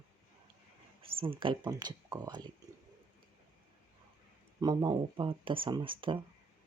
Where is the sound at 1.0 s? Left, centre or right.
Centre.